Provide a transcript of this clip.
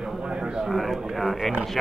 Any.